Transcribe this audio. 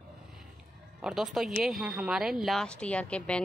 और दोस्तों ये हैं हमारे लास्ट ईयर के बैंगन।